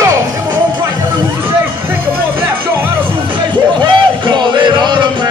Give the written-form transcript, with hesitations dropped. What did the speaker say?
In my own right, every room to say, take a more last y'all out of room space. Call it automatic.